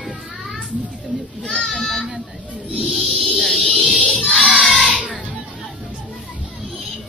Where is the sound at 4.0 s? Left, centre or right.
Left.